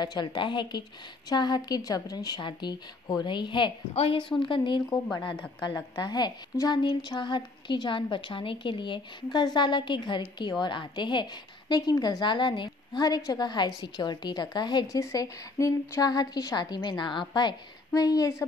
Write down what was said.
चलता है कि चाहत की जबरन शादी हो रही है और ये सुनकर नील को बड़ा धक्का लगता है। जहाँ नील चाहत की जान बचाने के लिए गजाला के घर की ओर आते हैं, लेकिन गजाला ने हर एक जगह हाई सिक्योरिटी रखा है जिससे नील चाहत की शादी में ना आ पाए। वहीं ये सब।